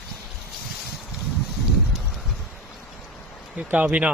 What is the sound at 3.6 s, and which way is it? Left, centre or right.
Speech, centre.